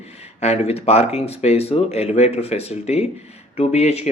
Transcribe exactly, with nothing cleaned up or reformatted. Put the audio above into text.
And with parking space, elevator facility, two B H K.